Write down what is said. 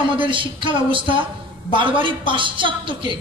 আমাদের শিক্ষা ব্যবস্থা বারবারই পাশ্চাত্যকে।